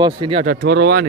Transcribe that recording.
Bos, ini ada doroan.